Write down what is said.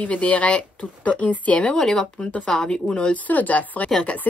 Vedere tutto insieme. Volevo appunto farvi un haul solo Jeffree perché.